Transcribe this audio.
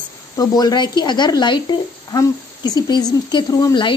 तो बोल रहा है कि अगर लाइट हम किसी प्रिज्म के थ्रू हम लाइट